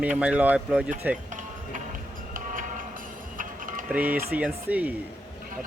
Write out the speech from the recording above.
มีไมลอยโปรยูเทคปรี CNC.